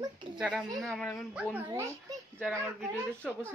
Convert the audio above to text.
যারা আমার বন্ধু, যারা আমার ভিডিও দেখছো, অবশ্যই।